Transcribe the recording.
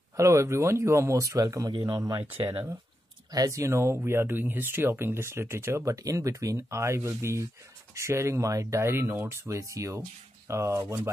Hello everyone, you are most welcome again on my channel. As you know, we are doing history of English literature, but in between I will be sharing my diary notes with you one by